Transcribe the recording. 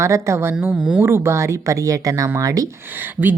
ಭಾರತವನ್ನು ಮೂರು ಬಾರಿ ಪರ್ಯಟನ ಮಾಡಿ.